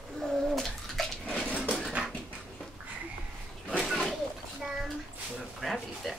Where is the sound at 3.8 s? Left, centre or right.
Centre.